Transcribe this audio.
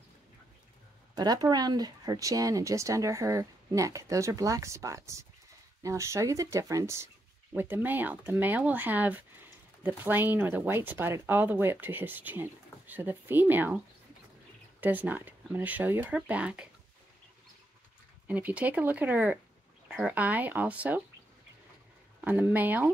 But up around her chin and just under her neck, those are black spots. Now I'll show you the difference with the male. The male will have the plain or the white spotted all the way up to his chin. So the female does not. I'm going to show you her back. And if you take a look at her eye also, on the male,